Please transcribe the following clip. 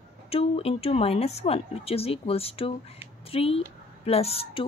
2 into minus 1, which is equals to 3 plus 2.